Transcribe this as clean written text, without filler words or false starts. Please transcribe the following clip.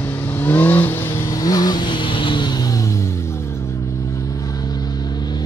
(no speech)